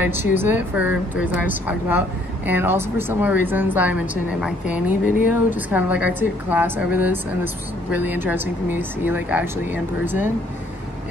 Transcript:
I choose it for the reason I just talked about, and also for similar reasons I mentioned in my Fanny video. Just kind of like I took a class over this and this was really interesting for me to see like actually in person.